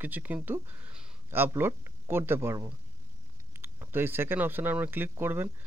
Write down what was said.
কিছু কিন্তু আপলোড করতে পারবো। তো এই সেকেন্ড অপশানে আপনারা ক্লিক করবেন।